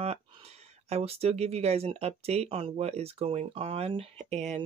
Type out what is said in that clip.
I will still give you guys an update on what is going on and